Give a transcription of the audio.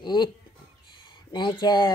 Anai čơ.